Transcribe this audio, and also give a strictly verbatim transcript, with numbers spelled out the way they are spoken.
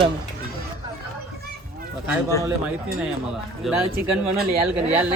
काय बनवले माहिती नाही आम्हाला. चिकन बनवले याल का याल.